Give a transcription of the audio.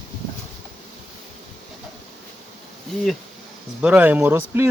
І збираємо розплід.